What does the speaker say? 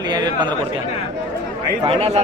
ಏನು ರೇಟ್ ಬಂದ್ರೆ ಕೊಡ್ತೇನೆ? ಫೈನಲ್.